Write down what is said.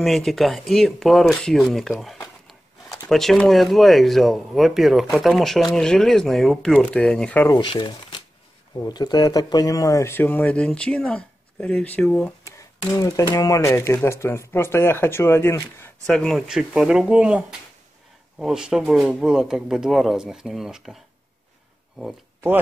Герметика и пару съемников. Почему я два их взял? Во-первых, потому что они железные, упертые, они хорошие. Вот, это, я так понимаю, все made in China, скорее всего. Ну, это не умаляет их достоинств. Просто я хочу один согнуть чуть по-другому. Вот, чтобы было как бы два разных немножко. Вот.